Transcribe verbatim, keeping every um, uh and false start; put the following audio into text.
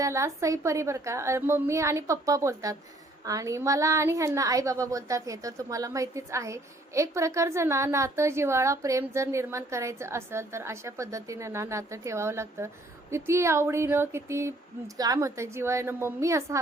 त्याला सई परी बरं का, अ, मम्मी आणि पप्पा बोलतात आणि मला आणि ह्यांना आई बाबा बोलतात, हे तर तुम्हाला माहितीच आहे. एक प्रकारचं ना नातं, जिव्हाळा, प्रेम जर निर्माण करायचं असेल तर अशा पद्धतीने ना नातं ठेवावं लागतं. किती आवडीनं, किती काय म्हणतात जिव्हाळ्यानं मम्मी असं.